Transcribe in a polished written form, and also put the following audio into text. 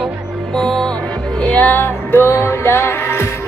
Моя доля.